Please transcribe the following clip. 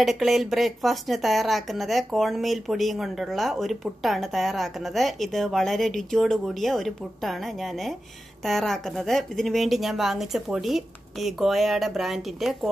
അടുക്കളയിൽ ബ്രേക്ക്ഫാസ്റ്റിന് തയ്യാറാക്കുന്നത് കോൺമീൽ പൊടിയും കൊണ്ടുള്ള ഒരു പുട്ടാണ് തയ്യാറാക്കുന്നത്. ഇത് വളരെ രുചിയോടുകൂടിയ ഒരു പുട്ടാണ് ഞാൻ തയ്യാറാക്കുന്നത്. ഇതിനുവേണ്ടി ഞാൻ വാങ്ങിച്ച പൊടി ഈ ഗോയയുടെ ബ്രാൻഡിന്റെ.